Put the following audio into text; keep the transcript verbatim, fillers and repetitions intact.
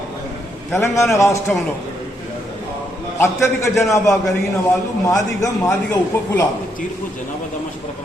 తెలంగాణ రాష్ట్రంలో అత్యధిక జనాభా కలిగిన వాళ్ళు మాదిగ, మాదిగ ఉపకులాలు. తీర్పు జనాభా తమాషా ప్రకారం.